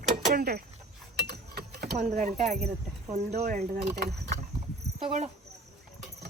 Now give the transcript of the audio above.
ಗಂಟೆ. 1 ಗಂಟೆ ಆಗಿರುತ್ತೆ, 1-2 ಗಂಟೆ. ತಗೊಳ್ಳು.